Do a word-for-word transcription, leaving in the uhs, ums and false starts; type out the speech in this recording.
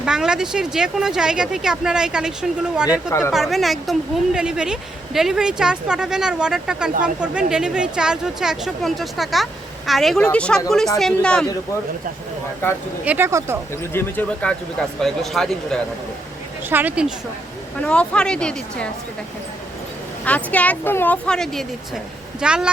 বাংলাদেশের যে কোনো জায়গা থেকে আপনারা এই কালেকশনগুলো অর্ডার করতে পারবেন, একদম home delivery. Delivery charge পাঠাবেন আর অর্ডারটা কনফার্ম করবেন। ডেলিভারি চার্জ হচ্ছে একশো পঞ্চাশ টাকা। আর এগুলো কি সবগুলোই সেম দাম? কারচুপি। এটা কত? এগুলো জিমিচুর উপর কারচুপি কাজ করে, এগুলো সাড়ে তিনশো টাকা থাকবে। সাড়ে তিনশো, মানে অফারে দিয়ে দিচ্ছে আজকে। দেখেন, আজকে একদম অফারে দিয়ে দিচ্ছে। যার।